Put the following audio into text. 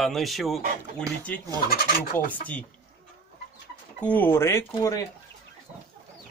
Оно еще улететь может и уползти. Куры, куры.